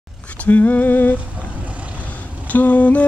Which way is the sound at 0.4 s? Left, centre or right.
Left.